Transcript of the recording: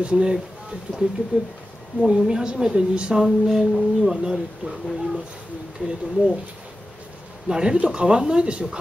ですね、結局もう読み始めて2、3年にはなると思いますけれども、慣れると変わんないですよ。